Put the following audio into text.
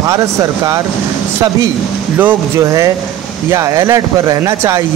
भारत सरकार, सभी लोग जो है या अलर्ट पर रहना चाहिए।